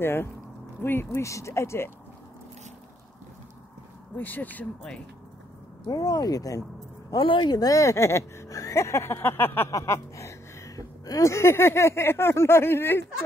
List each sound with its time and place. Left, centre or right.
0.0 s speech: left
1.2 s speech: left
4.2 s speech: left
5.9 s speech: left
9.7 s a sound: left
11.3 s speech: left